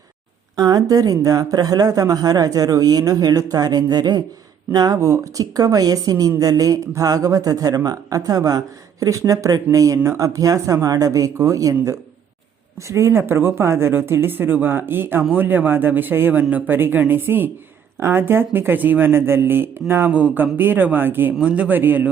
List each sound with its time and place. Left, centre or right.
0.5 s speech: right
20.1 s speech: centre